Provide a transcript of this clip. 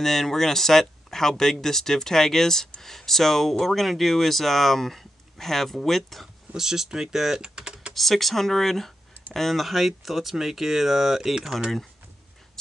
And then we're going to set how big this div tag is. So what we're going to do is have width, let's just make that 600, and the height, let's make it 800.